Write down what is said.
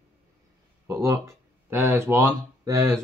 But look, there's one, there's